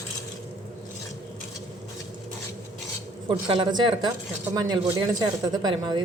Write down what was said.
Food colour ചേർക്കാം. അപ്പം മഞ്ഞൾപ്പൊടിയാണ് ചേർത്തത്. പരമാവധി.